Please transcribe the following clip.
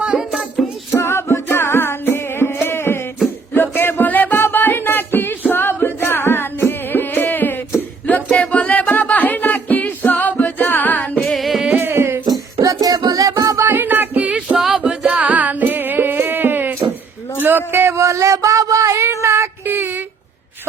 নাকি সব জানে, লোকে বলে বাবাই নাকি সব জানে, লোকে বলে বাবাই নাকি সব জানে, লোকে বলে বাবাই নাকি সব জানে, লোকে বলে বাবাই নাকি।